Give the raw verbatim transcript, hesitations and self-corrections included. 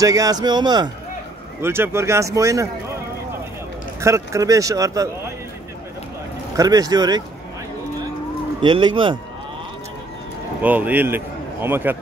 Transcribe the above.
O'lchagansizmi yo'qmi? O'lchab ko'rgansizmi bo'yini? qirq qirq besh o'rta qirq besh deyverik. ellikmi? Bo'ldi, ellik. Omma katta.